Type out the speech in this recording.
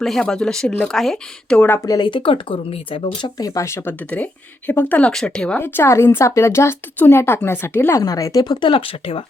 आपल्या ह्या बाजूला शिल्लक आहे तेवढं आपल्याला इथे कट करून घ्यायचं आहे. बघू शकता हे अशा पद्धतीने, हे फक्त लक्षात ठेवा. हे 4 इंच आपल्याला जास्त चुन्या टाकण्यासाठी लागणार आहे, ते फक्त लक्षात ठेवा.